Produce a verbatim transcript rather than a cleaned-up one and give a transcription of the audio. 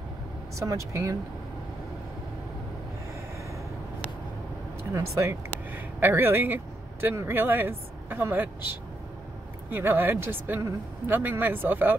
So much pain. And it's like, I really didn't realize how much, you know, I had just been numbing myself out.